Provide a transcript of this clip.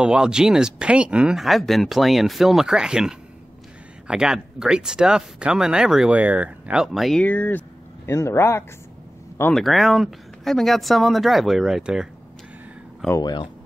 While Gina's painting, I've been playing Phil McCracken. I got great stuff coming everywhere. Out my ears, in the rocks, on the ground. I even got some on the driveway right there. Oh well.